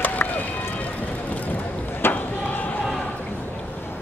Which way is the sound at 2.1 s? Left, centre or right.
Left.